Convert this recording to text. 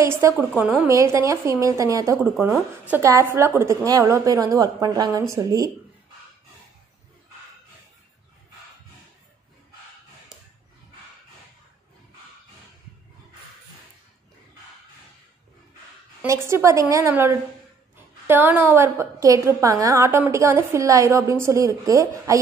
Wise தான் கொடுக்கணும், மேல் தனியாக ஃபீமேல் தனியாக தான் கொடுக்கணும். ஸோ கேர்ஃபுல்லாக கொடுத்துக்குங்க எவ்வளோ பேர் வந்து ஒர்க் பண்ணுறாங்கன்னு சொல்லி. நெக்ஸ்ட்டு பார்த்தீங்கன்னா நம்மளோட டேர்ன் ஓவர் கேட்டிருப்பாங்க. ஆட்டோமேட்டிக்காக வந்து ஃபில் ஆயிரும் அப்படின்னு சொல்லி இருக்குது.